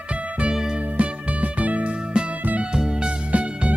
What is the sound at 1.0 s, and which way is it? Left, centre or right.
Music, right.